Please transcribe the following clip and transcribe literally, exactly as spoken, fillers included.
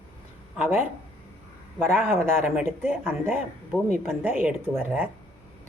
அவர் வராக அவதாரம் எடுத்து அந்த பூமி பந்தை எடுத்து வர்றார்.